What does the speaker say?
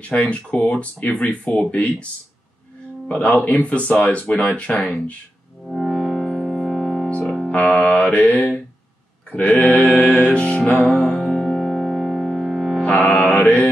Change chords every 4 beats, but I'll emphasize when I change. So, Hare Krishna, Hare.